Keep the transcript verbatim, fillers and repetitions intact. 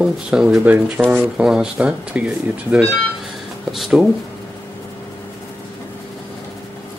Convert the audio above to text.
So we've been trying for the last day to get you to do a stool.